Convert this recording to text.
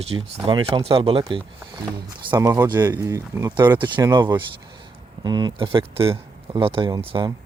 Z 2 miesiące albo lepiej w samochodzie i no, teoretycznie nowość. Efekty latające.